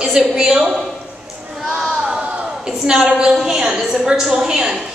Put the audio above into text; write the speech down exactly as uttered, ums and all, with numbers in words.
Is it real? No. It's not a real hand. It's a virtual hand.